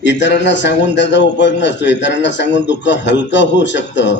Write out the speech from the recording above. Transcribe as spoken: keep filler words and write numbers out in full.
इतरांना सांगून त्याचा उपयोग नसतो. इतरांना सांगून दुःख हलकं होऊ शकतं.